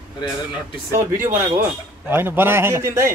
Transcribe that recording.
Rather not to say. तपाईँ video बनाएको हो? होइन, बनाएको।